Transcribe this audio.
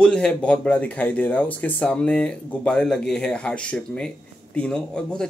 पुल है बहुत बड़ा दिखाई दे रहा है। उसके सामने गुब्बारे लगे हैं हार्ट शेप में तीनों और बहुत।